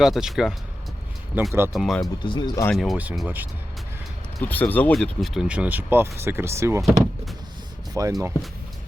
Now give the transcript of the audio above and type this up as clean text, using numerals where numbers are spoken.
Каточка. Домкрат там має бути знизу. А, ні, ось він, бачите. Тут все в заводі, тут ніхто нічого не чіпав, все красиво, файно.